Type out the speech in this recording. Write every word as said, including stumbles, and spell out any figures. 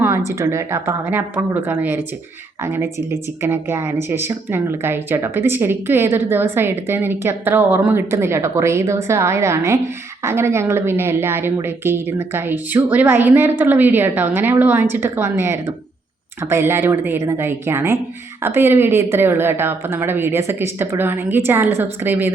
വാങ്ങിച്ചിട്ടുണ്ട് കേട്ടോ. അപ്പോൾ അവന് അപ്പം കൊടുക്കാമെന്ന് വിചാരിച്ച് അങ്ങനെ ചില്ലി ചിക്കനൊക്കെ ആയതിനു ശേഷം ഞങ്ങൾ കഴിച്ചു കേട്ടോ. അപ്പോൾ ഇത് ശരിക്കും ഏതൊരു ദിവസം എടുത്തതെന്ന് എനിക്ക് അത്ര ഓർമ്മ കിട്ടുന്നില്ല കേട്ടോ, കുറേ ദിവസം ആയതാണേ. അങ്ങനെ ഞങ്ങൾ പിന്നെ എല്ലാവരും കൂടെയൊക്കെ ഇരുന്ന് കഴിച്ചു. ഒരു വൈകുന്നേരത്തുള്ള വീഡിയോ കേട്ടോ. അങ്ങനെ അവൾ വാങ്ങിച്ചിട്ടൊക്കെ വന്നതായിരുന്നു. അപ്പോൾ എല്ലാവരും കൂടെ ഇരുന്ന് കഴിക്കുകയാണേ. അപ്പോൾ ഈ ഒരു വീഡിയോ ഇത്രയേ ഉള്ളൂ കേട്ടോ. അപ്പോൾ നമ്മുടെ വീഡിയോസൊക്കെ ഇഷ്ടപ്പെടുവാണെങ്കിൽ ചാനൽ സബ്സ്ക്രൈബ് ചെയ്ത്.